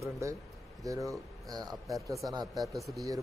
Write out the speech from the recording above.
ഉണ്ട്. ഇതൊരു അപ്പാരറ്റസ് ആണ്. അപ്പാരറ്റസിൽ ഈ ഒരു